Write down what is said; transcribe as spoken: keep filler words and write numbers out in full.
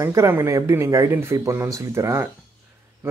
சங்கரா மீனை எப்படி நீங்கள் ஐடென்டிஃபை பண்ணணும்னு சொல்லித்தரேன்.